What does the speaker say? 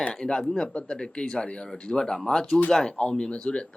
အင်တာဗျူးနဲ့ပတ်သက်တဲ့ကိစ္စတွေကတော့ဒီတော့တာမှာစူးစမ်းရင်အောင်မြင်မယ်ဆိုတဲ့။